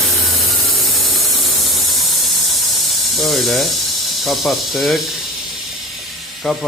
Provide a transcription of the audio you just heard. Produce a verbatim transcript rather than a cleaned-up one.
Böyle kapattık. Kapat.